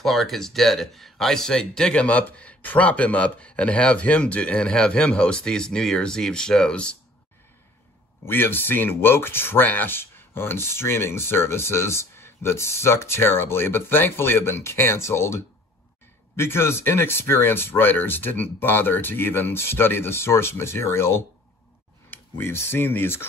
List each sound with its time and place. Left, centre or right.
0.0 s a man's voice: centre
8.3 s speech: left